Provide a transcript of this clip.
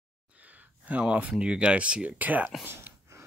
How often do you guys see a cat?